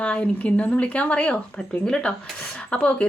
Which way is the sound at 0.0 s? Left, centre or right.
Left.